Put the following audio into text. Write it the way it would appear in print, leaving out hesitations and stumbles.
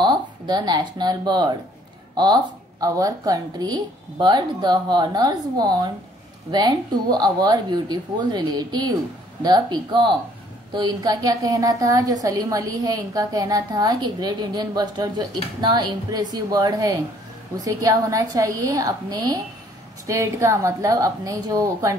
Of the national bird of our country, but the honours went to our beautiful relative the peacock. तो इनका क्या कहना था, जो सलीम अली है, इनका कहना था कि great Indian bustard जो इतना इम्प्रेसिव बर्ड है, उसे क्या होना चाहिए, अपने स्टेट का, मतलब अपने जो